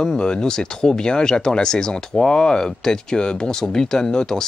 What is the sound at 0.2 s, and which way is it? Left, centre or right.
Speech, left.